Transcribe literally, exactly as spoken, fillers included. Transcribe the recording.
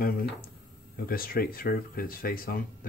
Moment, it'll go straight through because it's face on.